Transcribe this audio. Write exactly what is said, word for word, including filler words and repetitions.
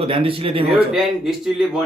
ध्यान दृष्टिले देखाउँछ। मेरो ध्यान दृष्टिले।